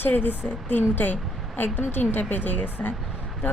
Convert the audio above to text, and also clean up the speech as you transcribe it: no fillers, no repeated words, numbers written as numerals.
ছেড়ে দিছে 3টায়, একদম 3টা বেজে গেছে। তো।